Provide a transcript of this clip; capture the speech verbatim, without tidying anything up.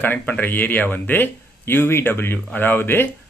Connect பண்ற area வந்து UVW, அதாவது.